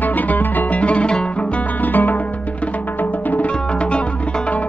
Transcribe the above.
(no speech)